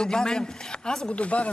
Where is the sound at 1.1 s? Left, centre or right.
Left.